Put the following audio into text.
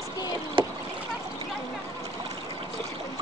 Geben.